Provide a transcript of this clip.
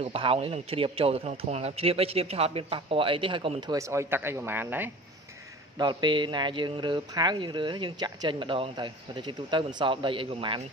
ប្រហោងនេះនឹងជ្រាបចូលទៅក្នុងធុងខាងជ្រាបអីជ្រាបចោលអត់មានប៉ះពាល់អីទេហើយក៏មិនធ្វើឲ្យស្អុយទឹកអីប្រហែលដែរដល់ពេលណាយើងរើផើងយើងរើយើងចាក់ចេញម្ដងទៅព្រោះតែជាទូទៅមិនសល់ដីអីប្រហែល។